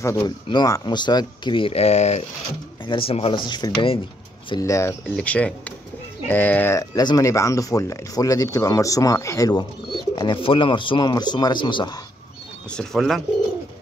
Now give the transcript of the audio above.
دول نوع مستوى كبير. إحنا لسه ما خلصناش في البنادي في الاكشاك. لازم أن يبقى عنده فله. الفلة دي بتبقى مرسومه حلوة، يعني الفلة مرسومه مرسومه رسمه صح. بص الفلة.